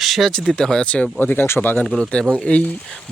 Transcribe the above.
সেচ দিতে হয়েছে অধিকাংশ বাগানগুলোতে এবং এই।